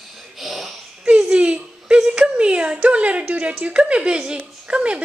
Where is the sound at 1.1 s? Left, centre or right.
Right.